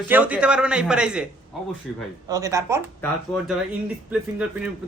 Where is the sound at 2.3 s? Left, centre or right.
Centre.